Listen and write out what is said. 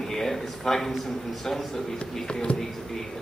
Here is flagging some concerns that we feel need to be